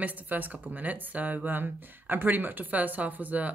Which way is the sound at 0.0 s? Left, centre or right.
Right.